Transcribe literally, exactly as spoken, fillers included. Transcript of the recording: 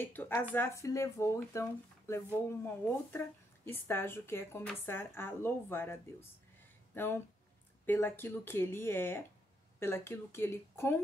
Asaf levou, então, levou uma outra estágio, que é começar a louvar a Deus. Então, pelo aquilo que ele é, pelo aquilo que ele